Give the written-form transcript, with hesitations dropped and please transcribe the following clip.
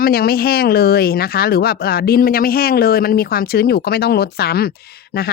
มันยังไม่แห้งเลยนะคะ หรือว่าดินมันยังไม่แห้งเลย มันมีความชื้นอยู่ก็ไม่ต้องรดซ้ำนะคะ